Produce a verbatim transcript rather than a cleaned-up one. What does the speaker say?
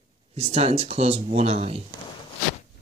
He's starting to close one eye.